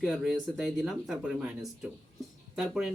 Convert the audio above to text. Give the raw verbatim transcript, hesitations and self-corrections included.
Square রয়েছে তাই দিলাম, তারপরে মাইনাস টু, তারপরে।